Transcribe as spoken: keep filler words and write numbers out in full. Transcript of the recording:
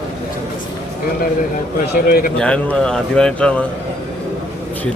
ഞാൻ ആദ്യമായിട്ടാണ്.